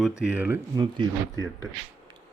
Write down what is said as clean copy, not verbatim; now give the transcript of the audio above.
27, 128.